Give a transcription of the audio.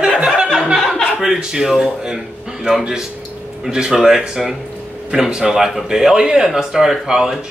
It's pretty chill, and you know, I'm just relaxing. Pretty much my life update. Oh yeah, and I started college.